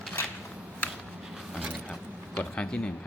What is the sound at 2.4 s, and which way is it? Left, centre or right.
Speech, centre.